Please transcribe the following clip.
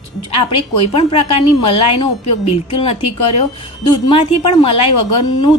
આપણે કોઈ પણ પ્રકારની મલાઈનો ઉપયોગ બિલકુલ નથી કર્યો. દૂધમાંથી પણ મલાઈ વગરનું.